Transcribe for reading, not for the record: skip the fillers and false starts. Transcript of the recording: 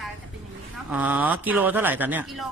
จะเป็นอย่างนี้เนาะ อ๋อ กิโลเท่าไหร่ตอนเนี้ย กิโล